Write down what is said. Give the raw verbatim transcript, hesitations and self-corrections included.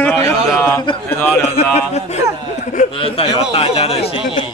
留着啊，留着啊，留着啊，这是代表大家的心意。